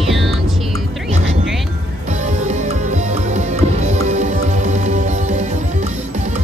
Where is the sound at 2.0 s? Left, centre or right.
Right.